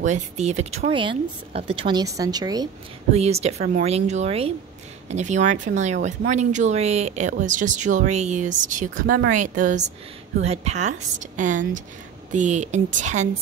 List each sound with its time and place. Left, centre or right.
0.0 s speech: right